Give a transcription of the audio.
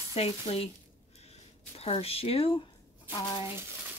Safely purse you. I